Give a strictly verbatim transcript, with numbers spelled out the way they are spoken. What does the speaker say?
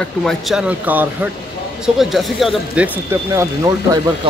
To my channel Car Hut. So guys, जैसे कि आज आप देख सकते हैं अपने यहाँ रिनॉल्ट ट्राइबर का।